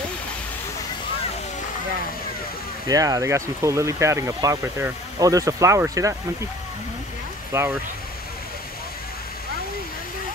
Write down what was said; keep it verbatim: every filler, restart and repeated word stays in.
Yeah. Yeah, they got some cool lily pad and a plaque right there. Oh, there's a flower. See that, monkey? Mm-hmm. Flowers.